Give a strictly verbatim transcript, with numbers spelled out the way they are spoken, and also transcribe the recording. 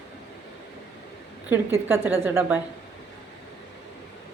खिडकीत कचऱ्याचा डबा आहे.